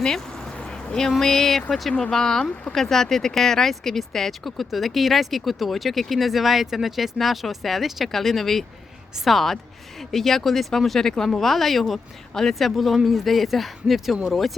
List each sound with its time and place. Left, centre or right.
0.6 s a sound: left
1.2 s speech: centre
1.9 s speech: centre